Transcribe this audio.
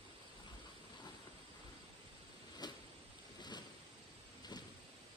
(no speech)